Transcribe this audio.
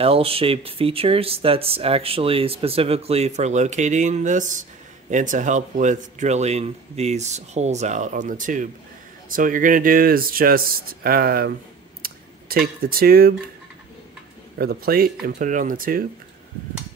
L-shaped features that's actually specifically for locating this and to help with drilling these holes out on the tube. So what you're going to do is just take the tube or the plate and put it on the tube.